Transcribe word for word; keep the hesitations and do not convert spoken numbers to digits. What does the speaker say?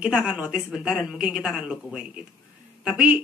Kita akan notice sebentar dan mungkin kita akan look away gitu. Tapi.